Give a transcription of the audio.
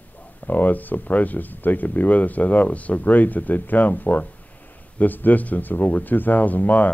Oh, it's so precious that they could be with us. I thought it was so great that they'd come for this distance of over 2,000 miles.